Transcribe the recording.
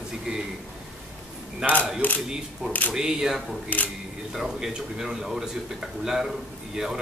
Así que nada, yo feliz por ella, porque el trabajo que ha hecho primero en la obra ha sido espectacular y ahora.